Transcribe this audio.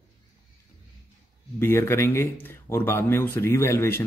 Beer करेंगे और बाद में उस रीवैल्यूएशन।